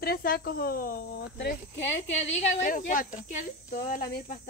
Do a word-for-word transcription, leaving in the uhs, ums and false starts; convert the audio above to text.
Tres sacos o tres. ¿Qué, qué diga, güey? Tres o cuatro. ¿Qué? Toda la milpa está.